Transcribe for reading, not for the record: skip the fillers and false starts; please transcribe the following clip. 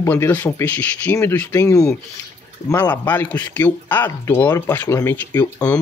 Bandeira são peixes tímidos. Tenho malabáricos que eu adoro, particularmente eu amo.